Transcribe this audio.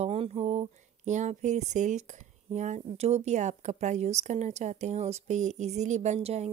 Lawn हो या फिर सिल्क या जो भी आप कपड़ा यूज़ करना चाहते हैं उस पर ये इजीली बन जाएंगे।